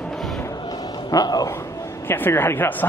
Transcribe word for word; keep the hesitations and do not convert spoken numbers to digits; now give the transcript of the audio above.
Uh-oh. Can't figure out how to get outside.